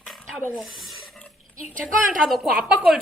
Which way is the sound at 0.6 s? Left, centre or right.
Centre.